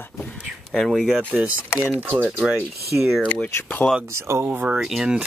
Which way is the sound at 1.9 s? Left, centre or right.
Right.